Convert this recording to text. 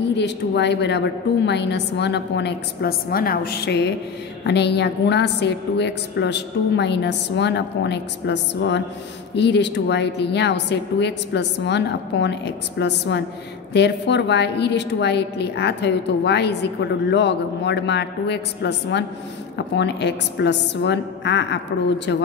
E raise to Y બરાબર two minus one upon x plus one આવશે અને અહીંયા ગુણાશે two x plus two minus one upon x plus one e raise to y, એટલે અહીંયા આવશે two x plus one upon x plus one. Therefore y e raise to y એટલે આ થયું, તો y is equal to log મોડમાં two x plus one upon x plus one. આ આપણો જવાબ.